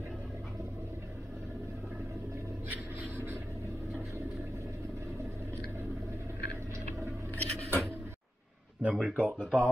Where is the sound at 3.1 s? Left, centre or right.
Right.